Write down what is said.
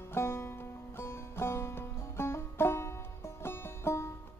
(no speech)